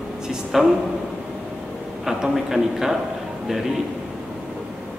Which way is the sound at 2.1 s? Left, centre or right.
Centre.